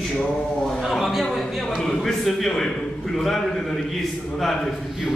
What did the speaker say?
No, ma via web. Allora, questo è via web, per cui l'orario della richiesta, l'orario effettivo.